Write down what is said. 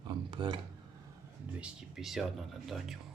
Ампер 250 надо дать.